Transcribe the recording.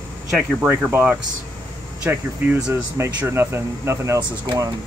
Check your breaker box, check your fuses, make sure nothing else is going